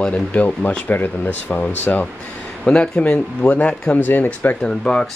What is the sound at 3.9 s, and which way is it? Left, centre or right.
Speech, left.